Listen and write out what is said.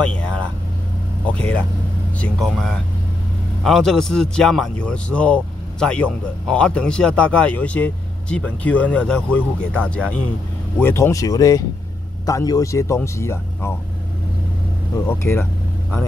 赢啦，OK 啦，成功啊。然后这个是加满油的时候再用的哦。啊，等一下大概有一些基本 Q&A 再恢复给大家，因为有的同学咧担忧一些东西啦，哦，OK 啦。